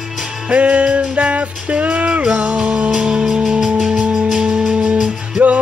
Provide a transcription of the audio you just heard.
And after all, you're